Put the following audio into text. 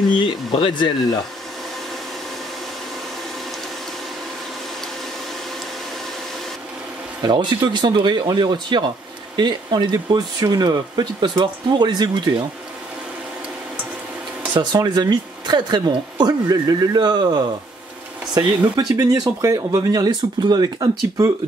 Beignets bretzel. Alors aussitôt qu'ils sont dorés, on les retire et on les dépose sur une petite passoire pour les égoutter, hein. Ça sent les amis très très bon. Oh là là là là. Ça y est, nos petits beignets sont prêts. On va venir les saupoudrer avec un petit peu